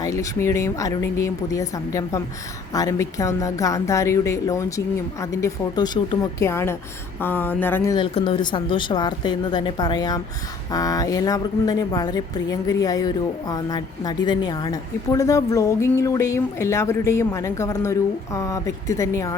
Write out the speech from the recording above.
ലക്ഷ്മിയുടെയും അരുണിന്റെയും പുതിയ സംരംഭം ആരംഭിക്കാവുന്ന ഗാന്ധാരയുടെ ലോഞ്ചിങ്ങും അതിന്റെ ഫോട്ടോഷൂട്ടുമൊക്കെയാണ് നിറഞ്ഞു നിൽക്കുന്ന ഒരു സന്തോഷ വാർത്ത എന്ന് തന്നെ പറയാം. എല്ലാവർക്കും തന്നെ വളരെ പ്രിയങ്കരിയായ ഒരു നടി തന്നെയാണ്. ഇപ്പോൾ ഇതാ വ്ളോഗിങ്ങിലൂടെയും എല്ലാവരുടെയും മനം കവർന്നൊരു വ്യക്തി തന്നെയാണ്.